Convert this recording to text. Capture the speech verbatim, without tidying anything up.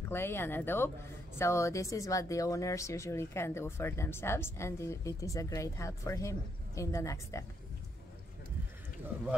Clay and adobe. So this is what the owners usually can do for themselves, and it is a great help for him in the next step.